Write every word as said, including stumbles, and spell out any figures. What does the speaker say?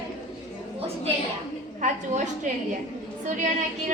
Australia. સાચું, Australia. સૂર્યના કિરણ.